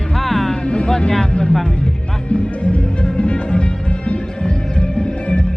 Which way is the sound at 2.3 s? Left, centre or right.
Left.